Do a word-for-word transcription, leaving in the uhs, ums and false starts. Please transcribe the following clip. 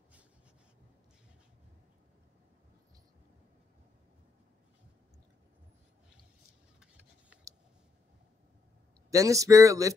Then the Spirit lifted